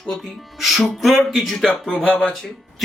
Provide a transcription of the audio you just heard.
শুক্রর কিছুটা প্রভাব আছে।